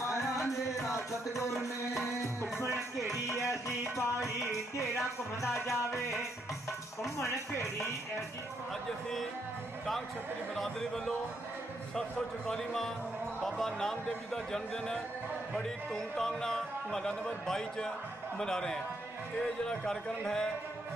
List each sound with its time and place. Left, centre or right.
0.5 s music: left
3.3 s music: left
5.7 s speech: left
10.5 s speech: centre